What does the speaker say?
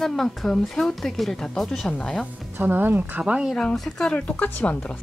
만큼 새우뜨기를 다 떠주셨나요? 저는 가방이랑 색깔을 똑같이 만들었어요.